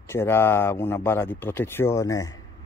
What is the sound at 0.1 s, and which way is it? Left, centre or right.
Speech, centre.